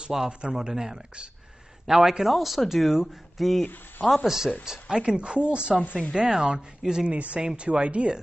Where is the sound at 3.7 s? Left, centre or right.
Left.